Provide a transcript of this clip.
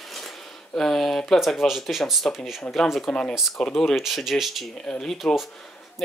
Plecak waży 1150 gram, wykonany jest z kordury, 30 litrów.